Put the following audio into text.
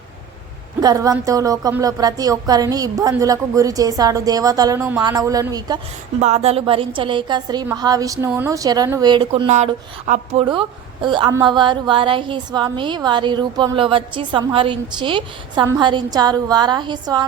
గర్వంతో లోకంలో ప్రతి ఒక్కరిని ఇబ్బందులకు గురి చేశాడు. దేవతలను, మానవులను. ఇక బాధలు భరించలేక శ్రీ మహావిష్ణువును శరణు వేడుకున్నాడు. అప్పుడు అమ్మవారు వారాహి స్వామి వారి రూపంలో వచ్చి సంహరించారు. వారాహి స్వామి.